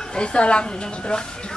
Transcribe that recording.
Isa lang, na matro.